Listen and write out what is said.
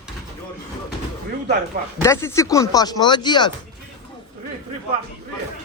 Три удари, Паш. 10 секунд, Паш, молодец. Три, три, Паш, три.